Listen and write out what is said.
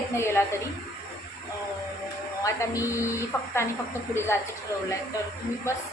गेला तरी. आता मी फक्त आणि फक्त पुढे जायचं ठरवलं आहे, तर तुम्ही बस.